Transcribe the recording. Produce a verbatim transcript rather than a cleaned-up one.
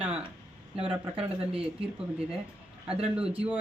ನವರ ಪ್ರಕರಣದಲ್ಲಿ ತೀರ್ಪು ಬಂದಿದೆ. ಅದರಲ್ಲೂ ಜೀವ.